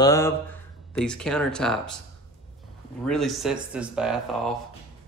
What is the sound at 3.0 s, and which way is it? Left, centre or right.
Speech, centre.